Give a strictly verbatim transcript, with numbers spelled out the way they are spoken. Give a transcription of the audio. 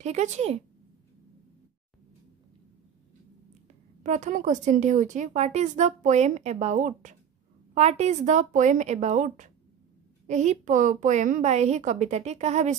ଠିକ୍ ଅଛି। ପ୍ରଥମ କୋଶ୍ଚିନ୍ଟି ହେଉଛି, what is the poem about? What is the poem about? ଏହି ପୋଏମ୍ ବା ଏହି କବିତାଟି କାହା ବିଷୟରେ?